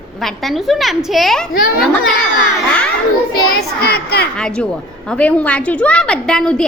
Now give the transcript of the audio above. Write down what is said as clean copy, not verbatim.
વાર્તાનું શું નામ છે? રમકડાવાળા રૂપેશ કાકા. આ જુઓ, હવે હું વાંચું છું, આ બધાનું ધ્યાન.